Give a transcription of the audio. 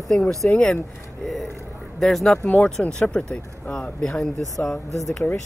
Thing we're seeing, and there's not more to interpret behind this declaration.